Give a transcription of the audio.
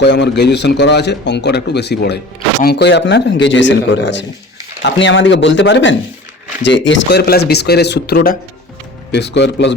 আমার গ্র্যাজুয়েশন করা আছে, অঙ্কটা একটু বেশি পড়াই। অঙ্কই আপনার গ্র্যাজুয়েশন করে আছে। আপনি আমাদেরকে বলতে পারবেন যে এ square plus B স্কোয়ারের সূত্রটা? এ স্কোয়ার প্লাস।